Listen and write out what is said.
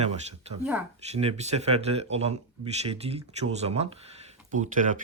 Başladı tabii. Ja. Şimdi bir seferde olan bir şey değil çoğu zaman bu terapi.